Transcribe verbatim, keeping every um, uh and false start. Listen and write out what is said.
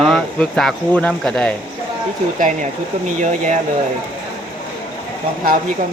ปรึกษาครู่น้ำก็ได้ พี่ชูใจเนี่ยชุดก็มีเยอะแยะเลย รองเท้าพี่ก็